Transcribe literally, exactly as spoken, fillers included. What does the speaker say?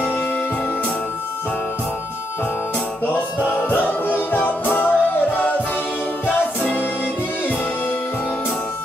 'Cause my love will not poet I think I see this.